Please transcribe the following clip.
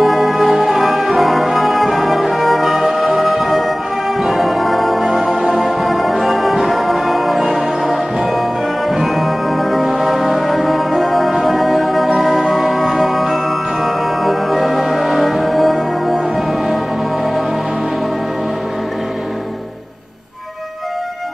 (no speech)